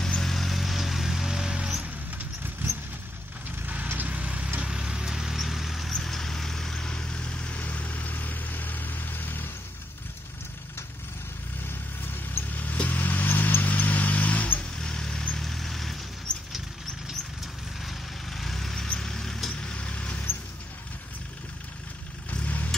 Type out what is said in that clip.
(no speech)